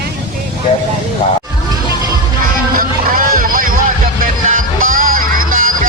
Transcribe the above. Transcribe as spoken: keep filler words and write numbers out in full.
แก๊สขาว ไม่ว่าจะเป็นนางป้ายหรือนาง